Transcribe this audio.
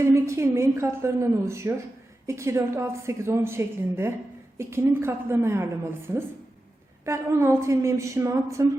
Modelim 2 ilmeğin katlarından oluşuyor. 2, 4, 6, 8, 10 şeklinde 2'nin katlarını ayarlamalısınız. Ben 16 ilmeğimi şişime attım.